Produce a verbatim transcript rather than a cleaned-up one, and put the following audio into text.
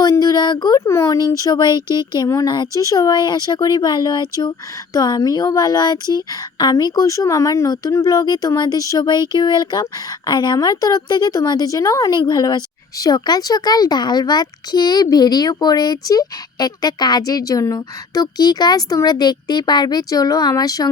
বন্ধুরা, good morning সবাইকে। কেমন আছো সবাই? আশা করি ভালো আছো। তো আমিও ভালো আছি। আমি কুসুম, আমার নতুন ব্লগে তোমাদের সবাইকে welcome, আর আমার তরফ থেকে তোমাদের জন্য অনেক ভালোবাসা। সকাল সকাল ডাল ভাত খেয়ে বেরিয়ে পড়েছি একটা কাজের জন্য। তো কি কাজ তোমরা দেখতেই পারবে, চলো আমার সঙ্গে।